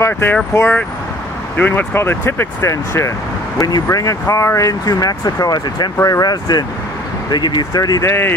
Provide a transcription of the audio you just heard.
At the airport, doing what's called a TIP extension. When you bring a car into Mexico as a temporary resident, they give you 30 days.